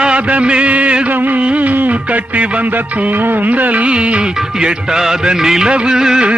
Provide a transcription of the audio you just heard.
மேகம் கட்டி வந்த கூந்தல் எட்டாத நிலவு.